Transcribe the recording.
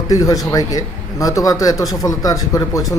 হয় সবাইকে, নয়তোবা তো এত সফলতার শিখরে পৌঁছানো।